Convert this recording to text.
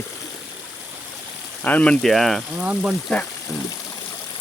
On பண்ணிட்டியா? On பண்ணிட்டேன்.